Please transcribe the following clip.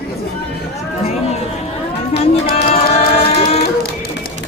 감사합니다.